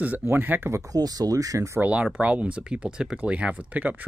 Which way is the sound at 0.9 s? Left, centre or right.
Right.